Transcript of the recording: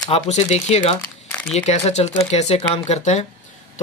आप उसे देखिएगा ये कैसा चलता है, कैसे काम करता है। तो।